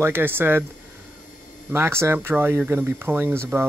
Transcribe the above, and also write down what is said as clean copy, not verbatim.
Like I said, max amp draw you're going to be pulling is about